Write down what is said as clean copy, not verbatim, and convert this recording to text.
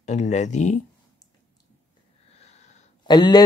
الذي.